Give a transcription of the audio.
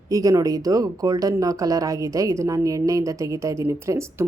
ಈಗ ನೋಡಿ, ಇದು ಗೋಲ್ಡನ್ ಕಲರ್ ಆಗಿದೆ. ಇದು ನಾನು ಎಣ್ಣೆಯಿಂದ ತೆಗಿತಾ ಇದ್ದೀನಿ ಫ್ರೆಂಡ್ಸ್.